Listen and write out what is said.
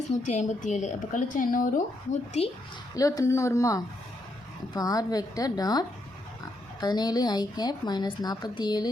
157. அப்போ கழிச்சா என்ன வரும்? 172ன்னு வருமா? இப்போ R vector dot 17 ஐ கேப் மைனஸ் 47.